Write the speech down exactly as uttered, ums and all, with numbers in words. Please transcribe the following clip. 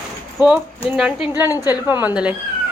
పో, నిన్నంటే ఇంట్లో నుంచి వెళ్ళిపోమందులే.